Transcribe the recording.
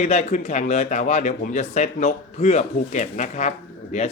ได้ขึ้นแข่งเลย แต่ว่าเดี๋ยวผมจะเซตนกเพื่อภูเก็ตนะครับ เดี๋ยว